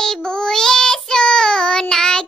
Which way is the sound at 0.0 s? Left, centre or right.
Centre.